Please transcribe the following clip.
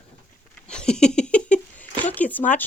Що, кіт, смачно?